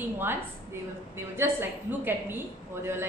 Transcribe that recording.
Once they will just like look at me, or they will like.